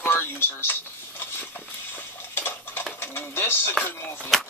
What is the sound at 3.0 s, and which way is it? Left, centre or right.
Sewing machine, left.